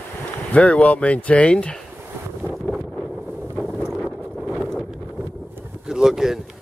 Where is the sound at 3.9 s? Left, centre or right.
Centre.